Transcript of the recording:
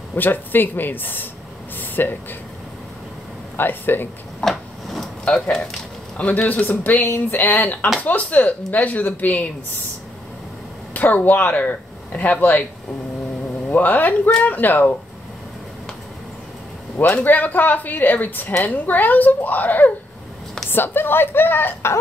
Which I think means thick. I think. Okay. I'm gonna do this with some beans, and I'm supposed to measure the beans per water and have like 1 gram? No. 1 gram of coffee to every 10 grams of water? Something like that? I